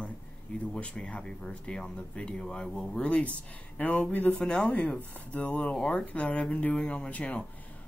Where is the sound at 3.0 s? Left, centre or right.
Centre.